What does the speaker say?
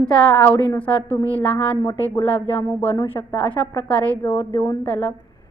तुमच्या आवडीनुसार तुम्ही लहान मोठे गुलाबजामुन बनवू शकता. अशा प्रकारे जोर देऊन त्याला.